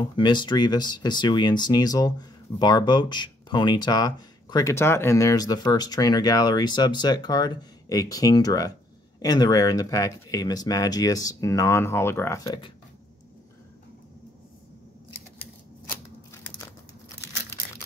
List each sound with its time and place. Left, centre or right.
0.0 s speech: centre